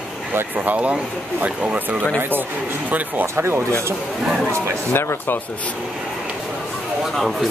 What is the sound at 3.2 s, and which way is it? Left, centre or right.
Speech, right.